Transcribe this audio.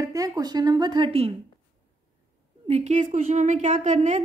करते हैं question number 13। देखिए इस क्वेश्चन में हमें क्या करना है।